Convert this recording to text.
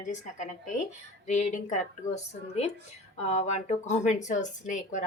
చేసిన కనెక్ట్ అయ్యి రీడింగ్ కరెక్ట్గా వస్తుంది. 1-2 కామెంట్స్ వస్తున్నాయి, ఎక్కువ.